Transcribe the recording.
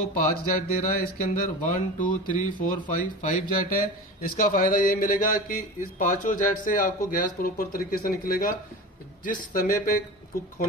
5 jet दे रहा है इसके अंदर, 1 2 3 4 5, 5 जेट है। इसका फायदा ये मिलेगा कि इस पांचों जेट से आपको गैस प्रॉपर तरीके से निकलेगा। जिस समय पे कुक होना।